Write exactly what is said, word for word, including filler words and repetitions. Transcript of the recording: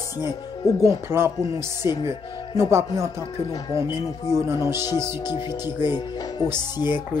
Ou gon plan pou nou, Seigneur. Nou pa priye en tant que nous bon, mais nous prions dans nom Jésus qui vit, qui règne au siècle.